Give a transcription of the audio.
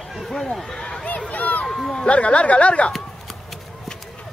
Larga, larga, larga.